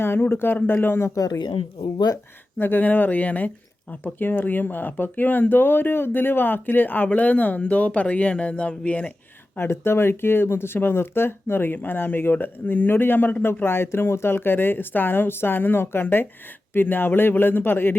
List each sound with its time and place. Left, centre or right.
0.0 s speech: left
2.6 s speech: left
9.6 s speech: left